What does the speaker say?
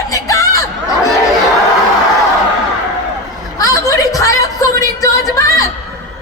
아무리 다양성을 인정하지만.